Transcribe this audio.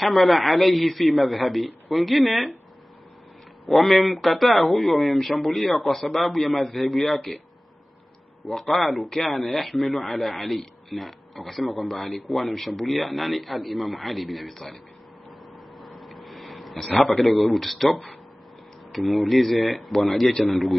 Hamala alayhi fi madhhabi, wengine wamemkataa huyu, wamemshambulia kwa sababu ya madhehebu yake. Waqalu kana yahmilu ala Ali, na wakasema kwamba alikuwa anamshambulia nani? Al-Imamu Ali bin Abi Talib. Sasa hapa kidogo, hebu tu stop, tumuulize Bwana Jecha na ndugu.